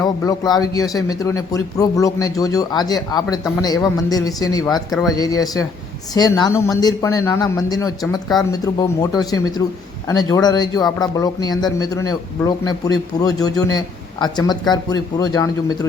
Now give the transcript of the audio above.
નવો બ્લોક આવી ગયો છે મિત્રોને, પૂરી પ્રો બ્લોકને જોજો. આજે આપણે તમને એવા મંદિર વિશેની વાત કરવા જઈ રહ્યા છે. નાનું મંદિર પણ એ નાના મંદિરનો ચમત્કાર મિત્રો બહુ મોટો છે મિત્રો. અને જોડા રહેજો આપણા બ્લોકની અંદર મિત્રોને, બ્લોકને પૂરી પૂરો જોજો ને આ ચમત્કાર પૂરી પૂરો જાણજો મિત્રો.